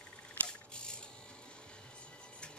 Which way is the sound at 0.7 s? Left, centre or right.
Centre.